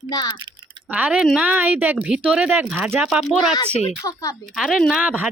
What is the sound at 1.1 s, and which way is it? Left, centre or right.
Speech, centre.